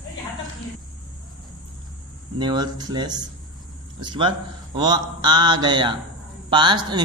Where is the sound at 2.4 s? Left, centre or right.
Centre.